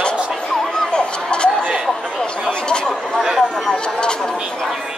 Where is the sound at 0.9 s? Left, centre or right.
Left.